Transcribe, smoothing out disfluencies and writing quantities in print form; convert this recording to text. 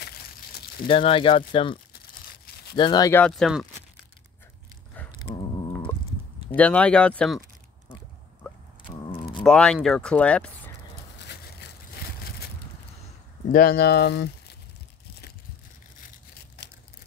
Then I got some binder clips. Then,